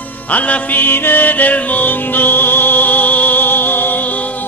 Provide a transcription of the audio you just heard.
Alla fine del mondo.